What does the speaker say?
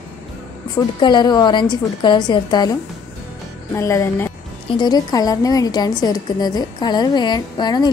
Food colour, orange food colour ചേർത്താലും നല്ലത് തന്നെ. ഇതൊരു കളറിന് വേണ്ടിയിട്ടാണ് ചേർക്കുന്നത്. കളർ വേണമെന്നില്ല.